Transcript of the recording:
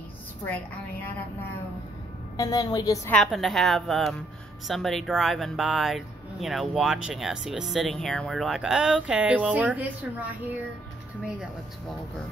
Spread. I mean, I don't know. And then we just happened to have somebody driving by, you know, watching us. He was sitting here, and we were like, oh, okay, well, But see, we're... this one right here, to me, that looks vulgar.